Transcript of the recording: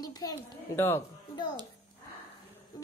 Elephant. Dog. Dog.